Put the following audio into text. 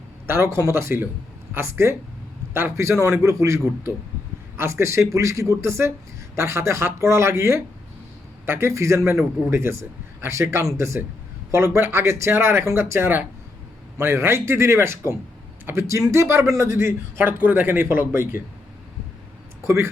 তারও ক্ষমতা ছিল। আজকে তার পিছনে অনেকগুলো পুলিশ ঘুরতো। আজকে সেই পুলিশ কি করতেছে? তার হাতে হাত কড়া লাগিয়ে তাকে ফিজন ম্যানে উঠেতেছে, আর সে কাঁদতেছে। ফলক ভাইয়ের আগের চেহারা আর এখনকার চেহারা মানে রাইতে দিনে বেশ কম, আপনি চিনতেই পারবেন না যদি হঠাৎ করে দেখেন এই ফলক ভাইকে। খুবই।